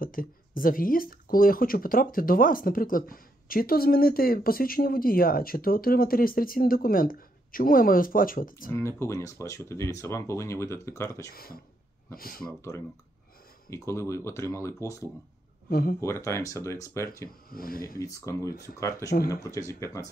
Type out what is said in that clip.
За в'їзд, коли я хочу потрапити до вас, наприклад, чи то змінити посвідчення водія, чи то отримати реєстраційний документ. Чому я маю сплачувати це? Не повинні сплачувати. Дивіться, вам повинні видати карточку, там написано "авторинок". І коли ви отримали послугу, повертаємося до експертів, вони відсканують цю карточку і на протязі 15